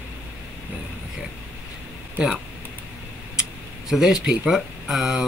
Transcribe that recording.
Yeah, okay. Now, so there's paper.